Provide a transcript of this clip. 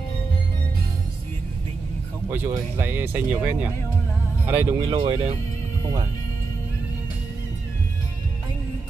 Ôi trời ơi, dãy xây nhiều hết nhỉ? Ở đây đúng cái lô ấy đây không? Không phải.